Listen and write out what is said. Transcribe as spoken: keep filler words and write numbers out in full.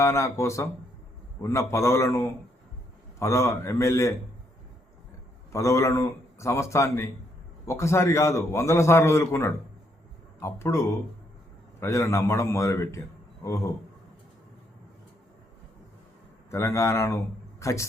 కోసం ఉన్న పదవులను, పదవ ఎమ్మెల్యే పదవులను, సమస్తాన్ని ఒక్కసారి కాదు, వందల సార్లు వదులుకున్నాడు. అప్పుడు ప్రజలు నమ్మడం మొదలుపెట్టారు. ఓహో, తెలంగాణను ఖచ్చితంగా.